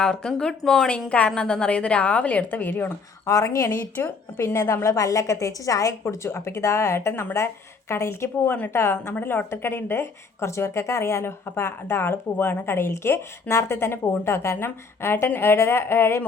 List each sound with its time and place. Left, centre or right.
0.0 s a woman's voice: centre
3.2 s a woman's voice: left
4.4 s a woman's voice: left
4.9 s a woman's voice: left